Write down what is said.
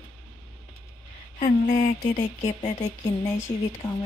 ครั้งแรกที่ได้เก็บและได้กินในชีวิตของ